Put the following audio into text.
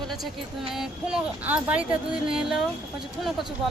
বলেছে কি তুমি কোনো আর বাড়িতে দুদিন এলেও বলছে কোনো কিছু।